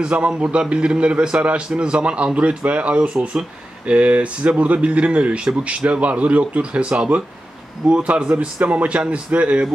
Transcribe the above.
Zaman burada bildirimleri vesaire açtığınız zaman Android veya iOS olsun size burada bildirim veriyor. İşte bu kişide vardır yoktur hesabı. Bu tarzda bir sistem ama kendisi de bu